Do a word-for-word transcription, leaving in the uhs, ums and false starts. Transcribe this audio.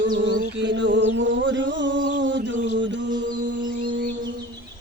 Kino muru dudu.